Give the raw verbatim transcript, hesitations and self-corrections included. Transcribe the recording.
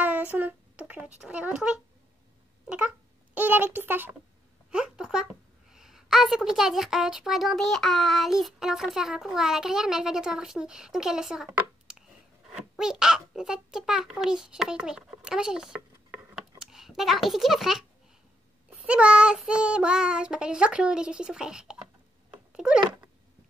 Euh, son nom, donc euh, tu devrais le retrouver. D'accord? Et il est avec Pistache. Hein? Pourquoi? Ah, c'est compliqué à dire. Euh, tu pourras demander à Lise. Elle est en train de faire un cours à la carrière, mais elle va bientôt avoir fini. Donc elle le saura. Oui, ah, ne t'inquiète pas pour lui, j'ai failli tomber. Ah, ma chérie. D'accord, et c'est qui votre frère? C'est moi, c'est moi. Je m'appelle Jean-Claude et je suis son frère. C'est cool, hein?